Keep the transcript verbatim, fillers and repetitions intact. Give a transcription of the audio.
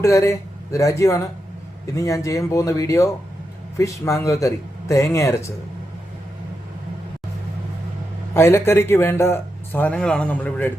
കൂട്ടുകാരെ, ഇത് രാജീവാണ്. ഇന്ന് ഞാൻ ചെയ്യാൻ പോകുന്ന video fish mango കറി, തേങ്ങ അരച്ചത്. അയലക്കറിക്ക് വേണ്ട സാധനങ്ങളാണ് നമ്മളിവിടെ.